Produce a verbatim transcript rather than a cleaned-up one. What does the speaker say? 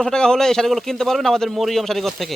টাকা হলে এই শাড়িগুলো কিনতে পারবেন আমাদের মরিয়ম শাড়িঘর থেকে।